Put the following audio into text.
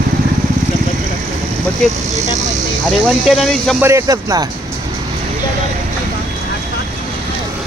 मग ते अरे 110 आणि 100 एकच ना.